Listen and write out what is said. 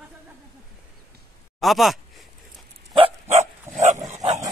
Apa.